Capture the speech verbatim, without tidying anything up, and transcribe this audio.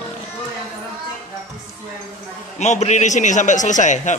Mau berdiri sini sampai selesai.